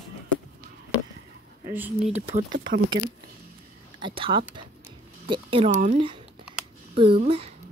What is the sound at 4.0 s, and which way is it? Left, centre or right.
Speech, centre.